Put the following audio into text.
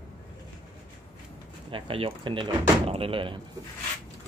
แล้วก็ยกขึ้นได้เลยออกได้เลยนะครับ